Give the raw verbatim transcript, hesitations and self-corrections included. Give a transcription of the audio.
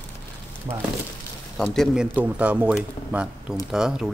បាទតទៀតមានទូម៉ូទ័រមួយបាទទូម៉ូទ័រ។